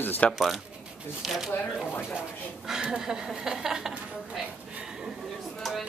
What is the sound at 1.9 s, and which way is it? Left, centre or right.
Speech, left.